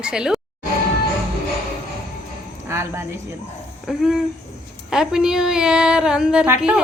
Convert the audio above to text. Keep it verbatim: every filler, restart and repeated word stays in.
Happy new year అందరికీ.